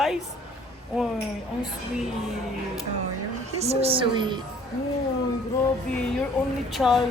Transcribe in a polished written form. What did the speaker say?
Guys. Oy, ang sweet. Oh, he's so sweet. Oh, grabe. Your only child.